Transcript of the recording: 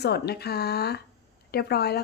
สดนะคะ เรียบร้อยแล้ว